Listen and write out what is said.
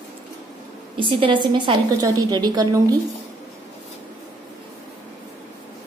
इसी तरह से मैं सारी कचौरी रेडी कर लूंगी।